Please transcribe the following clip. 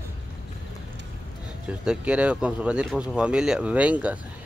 Si usted quiere venir con su familia, véngase.